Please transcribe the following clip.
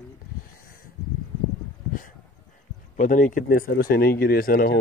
पता नहीं कितने सालों से नहीं गिरे, ऐसा ना हो।